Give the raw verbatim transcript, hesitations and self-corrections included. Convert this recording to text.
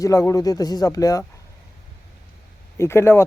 लागवड होते. तशीच आपल्या इकडल्या.